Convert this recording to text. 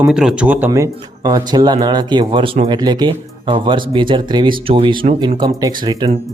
મિત્રો, જો તમે છેલ્લા નાણાકીય વર્ષનું, એટલે કે વર્ષ 2023-24નું income tax return.